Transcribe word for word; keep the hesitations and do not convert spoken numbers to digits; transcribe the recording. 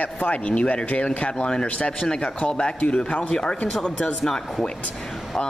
Kept fighting. You had a Jalen Catalon interception that got called back due to a penalty. Arkansas does not quit. Um,